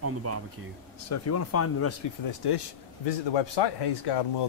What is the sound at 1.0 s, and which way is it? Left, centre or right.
Speech, left.